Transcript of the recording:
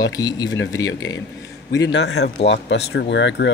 Lucky, even a video game. We did not have Blockbuster where I grew up.